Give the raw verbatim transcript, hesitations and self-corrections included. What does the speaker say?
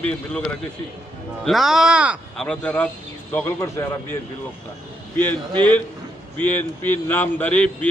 বিএনপির লোকেরা বেশি না। আমরা যারা দখল করছে এরা বিএনপির লোক না। বিএনপির বিএনপির নামধারী।